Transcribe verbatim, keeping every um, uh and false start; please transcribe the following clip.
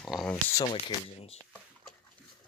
On some occasions.